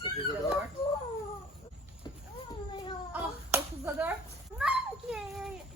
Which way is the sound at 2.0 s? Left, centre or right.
Centre.